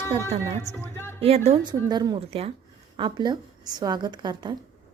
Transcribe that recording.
करतानाच या दोन सुंदर मूर्त्या आपलं स्वागत करतात.